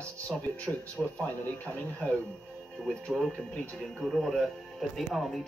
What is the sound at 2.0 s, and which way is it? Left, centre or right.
Speech, left.